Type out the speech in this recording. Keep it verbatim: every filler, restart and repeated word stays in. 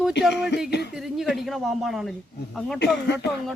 നൂറ്ററുപത് degree തിരിഞ്ഞ് കടിക്കണ പാമ്പാണാണിത്. അങ്ങോട്ടോ ഇങ്ങോട്ടോ ഇങ്ങോട്ടോ.